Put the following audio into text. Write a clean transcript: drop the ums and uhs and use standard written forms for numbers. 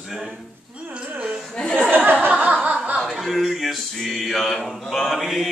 Do you see yon bonny